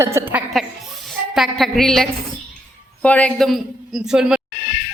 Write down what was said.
আচ্ছা, থাক থাক থাক থাক, রিল্যাক্স। পরে একদম শরীর।